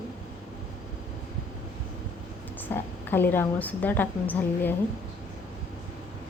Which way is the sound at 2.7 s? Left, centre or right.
Centre.